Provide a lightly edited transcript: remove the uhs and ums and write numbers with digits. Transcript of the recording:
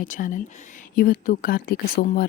Channel. ಇವತ್ತು ಕಾರ್ತಿಕ ಸೋಮವಾರ.